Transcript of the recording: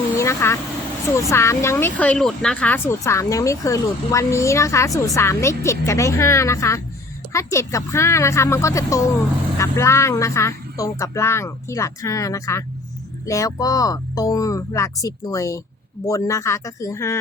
นี้นะคะ สูตร 3 ยังไม่เคยหลุดนะคะ สูตร 3 ยังไม่เคยหลุดวันนี้นะคะ สูตร 3 ได้ 7 กับได้ 5 นะคะ ถ้า 7 กับ 5 นะคะ มันก็จะตรงกับล่างนะคะ ตรงกับล่างที่หลัก 5 นะคะ แล้วก็ตรงหลัก 10 หน่วยบนนะคะก็คือ